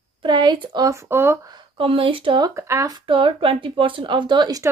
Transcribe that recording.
Price of a common stock after 20% of the stock.